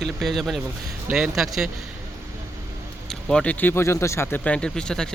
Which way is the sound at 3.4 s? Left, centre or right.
Left.